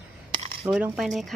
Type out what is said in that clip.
โรยลงไปเลยค่ะ